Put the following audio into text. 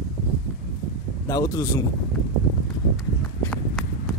Dá outro zoom.